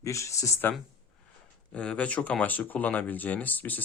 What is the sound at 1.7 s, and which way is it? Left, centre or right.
Speech, centre.